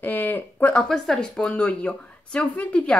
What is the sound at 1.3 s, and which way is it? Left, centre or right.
Speech, centre.